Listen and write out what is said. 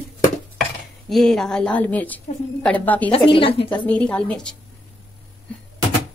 ये रहा लाल मिर्च का डब्बा, पीला कश्मीरी लाल मिर्च।